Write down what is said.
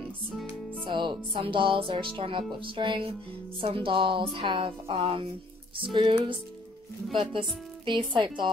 So some dolls are strung up with string, some dolls have screws, but these type dolls.